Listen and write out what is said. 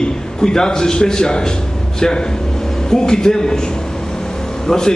Cuidados especiais, certo? Com o que temos, nós